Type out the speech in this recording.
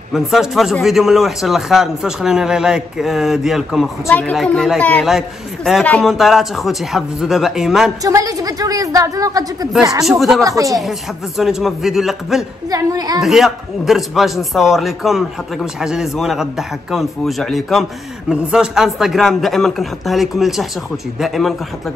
ما تنساوش تفرجوا في الفيديو من الأول حتى الآخر، ما تنساوش خلينا les likes ديالكم اخوتي، les likes les likes les likes، كومونتيرات اخوتي، حفزوا دابا ايمان. نتوما اللي جبتوا لي صدعتونا وقد باش شوفوا دابا اخوتي، حيت حفزتوني نتوما في الفيديو اللي قبل، زعموني أنا دغيا درت باش نصور لكم، نحط لكم شي حاجة اللي زوينة غتضحككم ونفوجوا عليكم. ما تنساوش الانستغرام دائما كنحطها لكم لتحت اخوتي، دائما كنحط لكم.